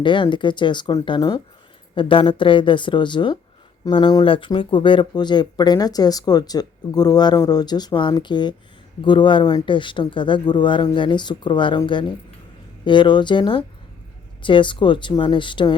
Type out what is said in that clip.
అందుకే చేసుకుంటాను. ధనత్రయోదశి రోజు మనం లక్ష్మీ కుబేర పూజ ఎప్పుడైనా చేసుకోవచ్చు. గురువారం రోజు స్వామికి గురువారం అంటే ఇష్టం కదా, గురువారం కానీ శుక్రవారం కానీ ఏ రోజైనా చేసుకోవచ్చు, మన ఇష్టమే.